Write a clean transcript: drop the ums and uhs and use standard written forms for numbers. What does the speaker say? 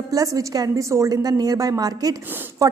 Surplus which can be sold in the nearby market.